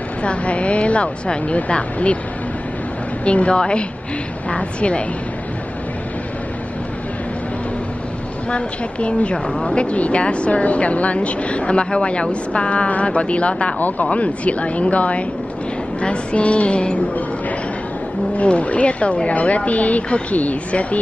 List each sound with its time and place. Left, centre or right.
0.2 s speech: left
3.3 s a woman's voice: left
8.5 s a woman's voice: left
13.7 s speech: left
14.1 s a woman's voice: left
18.3 s speech: left